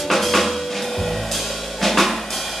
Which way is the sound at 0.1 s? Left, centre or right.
Centre.